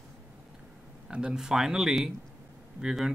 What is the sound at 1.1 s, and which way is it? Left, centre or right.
Speech, centre.